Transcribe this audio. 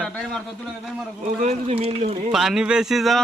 পানি বেশি যাওয়া।